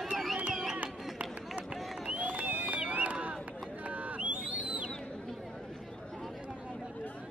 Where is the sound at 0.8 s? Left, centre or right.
Right.